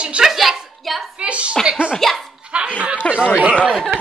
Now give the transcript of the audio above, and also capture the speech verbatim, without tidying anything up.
Fish sticks. Yes. Fish sticks. Yes.